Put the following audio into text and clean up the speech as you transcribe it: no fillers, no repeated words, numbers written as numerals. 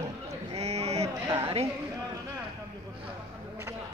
E pari.